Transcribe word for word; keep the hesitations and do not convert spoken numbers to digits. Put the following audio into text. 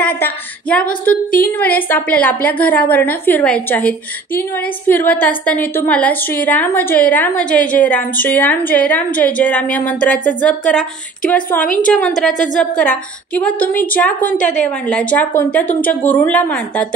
आता या वस्तू तीन वेळेस आपल्याला आपल्या घरावरनं फिरवायच्या आहेत. तीन वेळेस फिरवत असताना तुम्हाला श्रीराम जय राम जय जय राम, श्रीराम जय राम जय जय राम या मंत्राचा जप करा किंवा स्वामींच्या मंत्राचा जप करा किंवा तुम्ही ज्या कोणत्या देवांना, ज्या कोणत्या तुमच्या गुरूंना मानता.